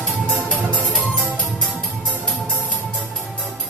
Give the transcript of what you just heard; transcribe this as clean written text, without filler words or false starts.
(no speech)